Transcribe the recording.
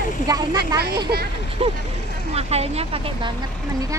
Nggak enak tapi mahalnya pakai banget. Mendingan.